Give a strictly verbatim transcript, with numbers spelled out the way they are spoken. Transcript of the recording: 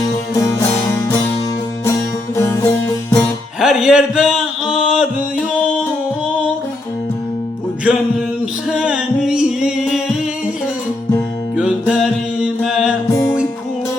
Her yerde arıyor bu gönlüm seni, gözlerime uyku.